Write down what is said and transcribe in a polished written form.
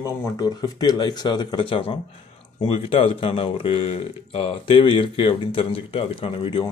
வந்துட்டு ஒரு 50 லைக்ஸாவது கிடைச்சாதான் உங்ககிட்ட அதுக்கான ஒரு தேவை இருக்குது அப்படின்னு தெரிஞ்சுக்கிட்டு அதுக்கான வீடியோவும்.